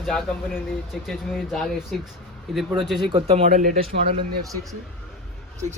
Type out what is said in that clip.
Zag company ఉంది, check చేయొచ్చు మీరు. Zag F6. ఇది ఇప్పుడు వచ్చేసి కొత్త model, latest model ఉంది F6. Check.